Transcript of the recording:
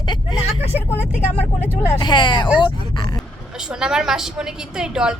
নাহলে আকাশের কোলের থেকে আমার কোলে চলে আসে। হ্যাঁ, ও সোনামার মাসিমণি কিন্তু এই ডলটা।